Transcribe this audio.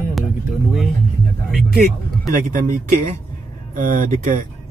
Baru kita on the way. Ambil kek. Inilah kita ambil kek dekat.